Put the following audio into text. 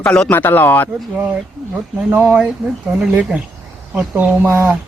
ก็ลดมาตลอด ลดน้อยๆตอนเล็กๆอ่ะพอโตมา